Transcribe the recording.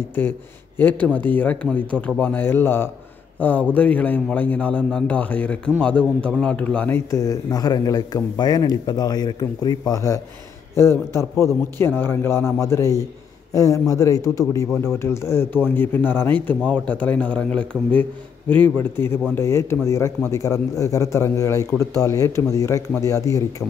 ஏற்றுமதி இறக்குமதி தொடர்பான எல்லா உதவிகளையும் வழங்கினாலும் நன்றாக இருக்கும். அதுவும் தமிழ்நாட்டில் உள்ள அனைத்து நகரங்களுக்கும் பயனளிப்பதாக இருக்கும். குறிப்பாக தற்போது முக்கிய நகரங்களான மதுரை, தூத்துக்குடி போன்றவற்றில் துவங்கி பின்னர் அனைத்து மாவட்ட தலைநகரங்களுக்கும் விரிவுபடுத்தி இது போன்ற ஏற்றுமதி இறக்குமதி கருத்தரங்குகளை கொடுத்தால் ஏற்றுமதி இறக்குமதி அதிகரிக்கும்.